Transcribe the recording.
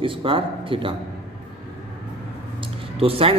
Square theta. तो sign.